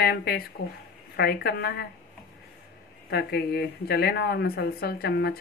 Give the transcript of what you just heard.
Flame पे इसको fry करना है ताकि ये जले ना, और मुसलसल चम्मच।